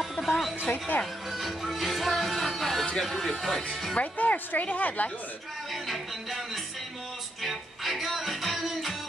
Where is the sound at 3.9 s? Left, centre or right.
Left.